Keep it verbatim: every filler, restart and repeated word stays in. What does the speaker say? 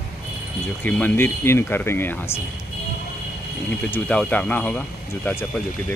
जो कि मंदिर इन कर देंगे यहाँ से। यहीं पे जूता उतारना होगा, जूता चप्पल जो कि देख।